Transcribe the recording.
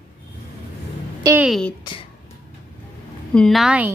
8, 9.